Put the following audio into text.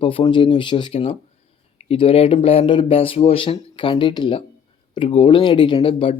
Perform ചെയ്യുമെന്ന് വിശ്വസിക്കുന്നു. ഇതുവരെയായിട്ടും പ്ലെയറിന്റെ ഒരു ബെസ്റ്റ് വേർഷൻ കണ്ടിട്ടില്ല. ഒരു ഗോൾ നേടിയിട്ടുണ്ട്, ബട്ട്.